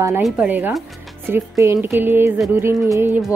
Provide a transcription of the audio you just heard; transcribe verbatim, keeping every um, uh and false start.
ही पड़ेगा, सिर्फ पेंट के लिए ज़रूरी नहीं है ये।